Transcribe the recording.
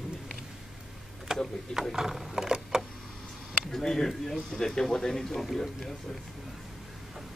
I said, okay, if I go to be here, and I take what I need from here.